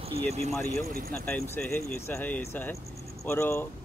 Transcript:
कि ये बीमारी है और इतना टाइम से है, ऐसा है, ऐसा है। और।